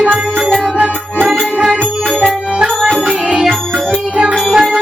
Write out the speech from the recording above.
Vallabh Narhari Dattatreya Digambar.